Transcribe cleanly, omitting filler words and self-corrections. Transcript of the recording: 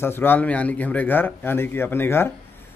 ससुराल में, यानी कि हमरे घर, यानी कि अपने घर।